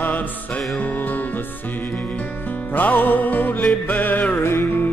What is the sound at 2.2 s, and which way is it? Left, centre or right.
Music, left.